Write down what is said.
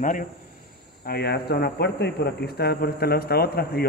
Allá está una puerta y por aquí está, por este lado está otra. Y